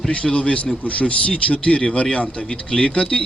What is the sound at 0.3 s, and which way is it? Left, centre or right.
Speech, left.